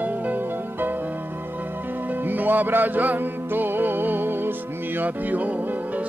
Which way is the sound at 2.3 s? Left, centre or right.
Right.